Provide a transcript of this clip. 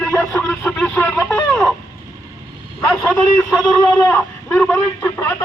యేసుక్రీస్తు పిలుస్తున్నాడు, రమ్ము. నా సోదరి సోదరులారా, మీరు మరణించి.